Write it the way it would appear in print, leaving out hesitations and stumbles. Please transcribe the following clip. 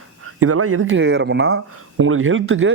இதெல்லாம் எதுக்கு கேட்குறோம்னா உங்களுக்கு ஹெல்த்துக்கு.